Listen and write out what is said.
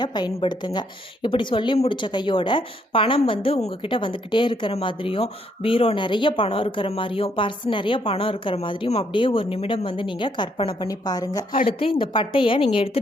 பயன்படுத்துங்க. இப்படி சொல்லி முடித்த கையோட பணம் வந்து உங்ககிட்ட வந்துக்கிட்டே இருக்கிற மாதிரியும், பீரோ நிறைய பணம் இருக்கிற மாதிரியும், பர்ஸ் நிறைய பணம் இருக்கிற மாதிரியும் அப்படியே ஒரு நிமிடம் வந்து நீங்கள் கற்பனை பண்ணி பாருங்கள். அடுத்து இந்த பட்டையை நீங்கள் எடுத்து